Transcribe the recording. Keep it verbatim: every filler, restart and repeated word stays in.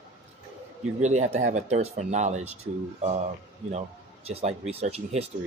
You really have to have a thirst for knowledge to, uh, you know, just like researching history.